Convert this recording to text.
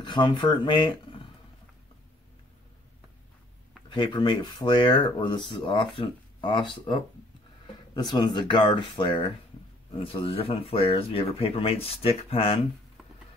Comfortmate, Papermate Flare, or this is often, oh, this one's the Guard Flare. And so there's different flares. We have a Papermate Stick Pen.